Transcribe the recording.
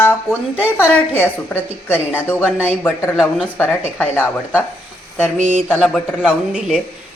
कोणतेही पराठे असो, प्रतीक करीना दोघांनाही बटर लावूनच पराठे खायला आवडतात. तर मी त्याला बटर लावून दिले.